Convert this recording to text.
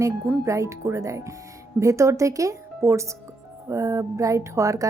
গুণ ব্রাইট করে দেয়। ভেতর থেকে পোর্স ব্রাইট হওয়ার।